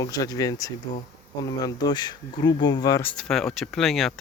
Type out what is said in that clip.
Ogrzać więcej, bo one mają dość grubą warstwę ocieplenia.